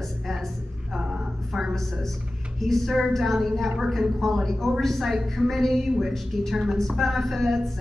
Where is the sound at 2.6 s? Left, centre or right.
Centre.